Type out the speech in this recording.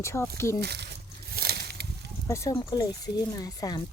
ชอบกิน ป้าส้มก็เลยซื้อมาสาม